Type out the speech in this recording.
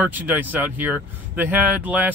Merchandise out here. They had last